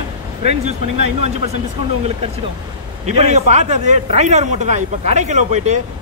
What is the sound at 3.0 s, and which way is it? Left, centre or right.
Speech, right.